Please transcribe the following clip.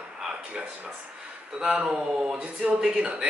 気がします。ただ実用的なね。